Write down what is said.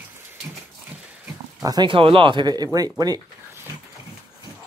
I think I will laugh when it.